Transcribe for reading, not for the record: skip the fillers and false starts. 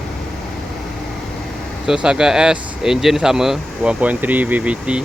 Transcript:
So Saga S, engine sama, 1.3 VVT.